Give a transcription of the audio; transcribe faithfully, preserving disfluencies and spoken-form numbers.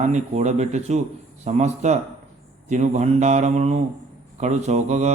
కూడబెట్టుచు సమస్త తినుబండారములను కడు చౌకగా.